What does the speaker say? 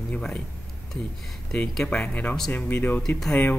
Như vậy thì các bạn hãy đón xem video tiếp theo.